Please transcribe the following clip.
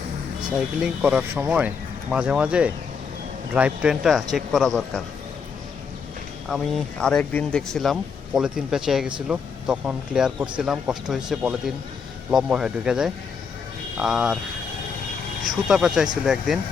Cycling করার সময় মাঝে মাঝে ড্রাইভ ট্রেনটা চেক করা দরকার। আমি আর একদিন দেখছিলাম পলিথিন পেঁচিয়ে গেছিলো, তখন ক্লিয়ার করছিলাম, কষ্ট হয়েছে, পলিথিন লম্বা হয়ে ঢুকে যায়। আর সুতা পেঁচাইছিল একদিন।